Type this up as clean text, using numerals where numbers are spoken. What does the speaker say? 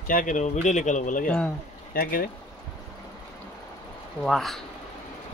क्या करे वो वीडियो निकालो बोला क्या? हाँ। क्या करे? वाह।